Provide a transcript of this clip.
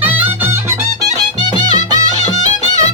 (no speech)